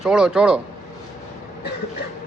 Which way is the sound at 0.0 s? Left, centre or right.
Centre.